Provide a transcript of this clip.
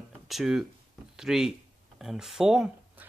2, 3, and 4.